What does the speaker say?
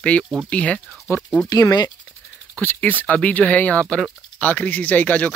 ये ऊटी है और ऊटी में कुछ इस अभी जो है यहाँ पर आखिरी सिंचाई का जो।